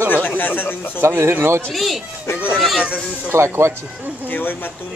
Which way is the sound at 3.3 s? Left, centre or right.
Right.